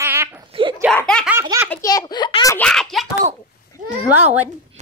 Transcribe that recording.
Jordan, I got you! I got you! Oh, Lord.